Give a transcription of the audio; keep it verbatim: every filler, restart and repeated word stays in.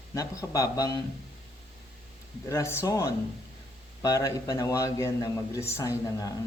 Napakababang rason para ipanawagan na mag-resign na nga ang